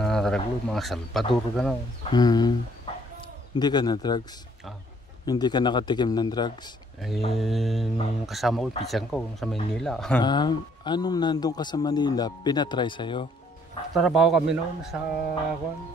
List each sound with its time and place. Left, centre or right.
0.0 s speech: centre
2.0 s speech: centre
5.2 s speech: centre
7.3 s speech: centre
10.2 s speech: centre
13.9 s speech: centre